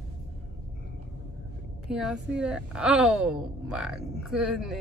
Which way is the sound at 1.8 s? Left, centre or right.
Centre.